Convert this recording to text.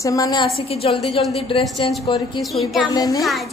ସେମାନେ ଆସିକି ଜଲ୍ଦି ଜଲ୍ଦି ଡ୍ରେସ୍ ଚେଞ୍ଜ କରିକି ଶୋଇ ପଡ଼ିଲେନି।